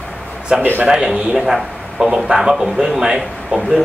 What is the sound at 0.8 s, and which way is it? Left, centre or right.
A man's voice, centre.